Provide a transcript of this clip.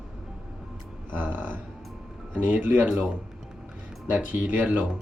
อันนี้เลื่อนลง นาทีเลื่อนลง